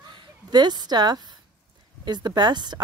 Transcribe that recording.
This stuff is the best.